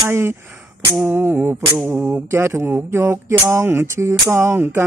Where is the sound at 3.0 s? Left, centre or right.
Right.